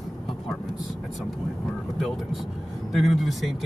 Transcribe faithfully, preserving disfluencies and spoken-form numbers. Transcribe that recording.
Apartments at some point, or buildings. They're gonna do the same thing.